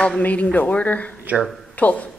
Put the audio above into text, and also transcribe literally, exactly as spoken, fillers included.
Call the meeting to order. Sure. Twelve.